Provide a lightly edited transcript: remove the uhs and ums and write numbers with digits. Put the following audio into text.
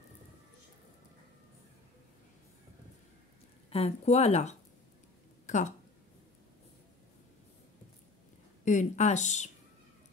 Un koala, K. Une hache.